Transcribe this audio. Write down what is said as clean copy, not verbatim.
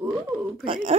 Ooh, pretty.